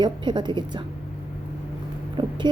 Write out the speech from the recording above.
옆에가 되겠죠. 이렇게.